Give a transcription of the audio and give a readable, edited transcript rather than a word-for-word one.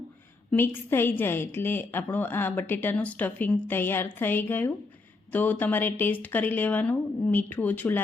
Mix થઈ જાય એટલે આપણું આ બટેટાનું સ્ટફિંગ તૈયાર થઈ ગયું. તો તમારે ટેસ્ટ કરી લેવાનું, મીઠું ઓછું.